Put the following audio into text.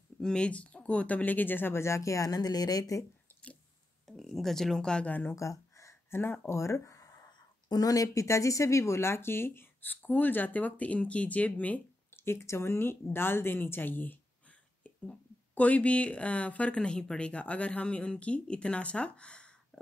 मेज को तबले के जैसा बजा के आनंद ले रहे थे गज़लों का, गानों का, है ना। और उन्होंने पिताजी से भी बोला कि स्कूल जाते वक्त इनकी जेब में एक चवन्नी डाल देनी चाहिए, कोई भी फ़र्क नहीं पड़ेगा अगर हम उनकी इतना सा।